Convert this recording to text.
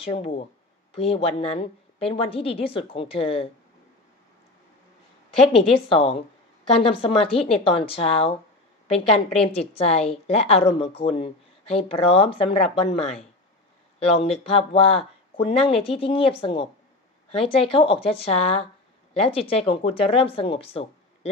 เชิงบวก เพื่อให้วันนั้นเป็นวันที่ดีที่สุดของเธอ เทคนิคที่ 2 การทำสมาธิในตอนเช้า เป็นการเตรียมจิตใจและอารมณ์ของคุณให้พร้อมสำหรับวันใหม่ ลองนึกภาพว่าคุณนั่งในที่ที่เงียบสงบ หายใจเข้าออกช้าๆ แล้วจิตใจของคุณจะเริ่มสงบสุข